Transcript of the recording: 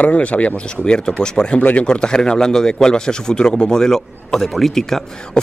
No les habíamos descubierto. Pues, por ejemplo, Jon Kortajarena hablando de cuál va a ser su futuro como modelo o de política, o